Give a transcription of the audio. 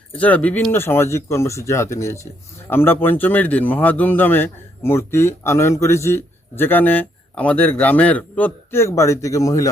এছাড়া বিভিন্ন সামাজিক কর্মসূচি হাতে নিয়েছি। আমরা পঞ্চমীর দিন মহাধুমধামে মূর্তি আনয়ন করেছি, যেখানে আমাদের গ্রামের প্রত্যেক বাড়ি থেকে মহিলা।